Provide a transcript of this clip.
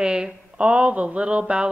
All the little